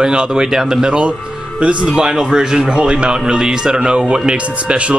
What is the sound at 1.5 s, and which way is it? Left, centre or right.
Speech, right.